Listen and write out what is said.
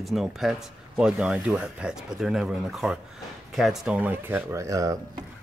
No pets. Well, no, I do have pets, but they're never in the car. Cats don't like cat.